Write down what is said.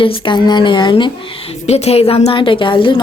Anneanne yani. Bir de teyzemler de geldi.